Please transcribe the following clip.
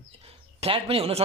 Flat पनि हुन।